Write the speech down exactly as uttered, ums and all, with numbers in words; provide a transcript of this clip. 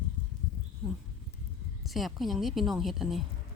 แซ่บคือหยังนี้พี่น้องเห็ดอันนี้